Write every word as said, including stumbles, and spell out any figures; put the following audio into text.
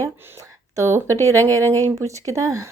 ᱛᱚ ᱠᱟᱹᱴᱤᱡ ᱨᱮᱸᱜᱮᱡ ᱨᱮᱸᱜᱮᱡ ᱤᱧ ᱵᱩᱡᱽ ᱠᱮᱫᱟ᱾